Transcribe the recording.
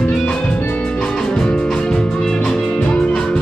(no speech)